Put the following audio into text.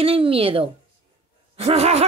Tienen miedo.